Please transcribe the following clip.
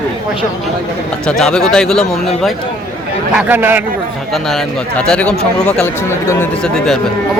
আচ্ছা, যাবে কোথায় এগুলো মমিনুল ভাই? ঢাকা নারায়ণগঞ্জ। ঢাকা নারায়ণগঞ্জ। আচ্ছা, এরকম সংগ্রহ বা কালেকশনের দিকে নির্দেশ দিতে পারবেন?